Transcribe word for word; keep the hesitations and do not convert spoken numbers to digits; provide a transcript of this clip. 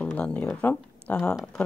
Kullanıyorum. Daha.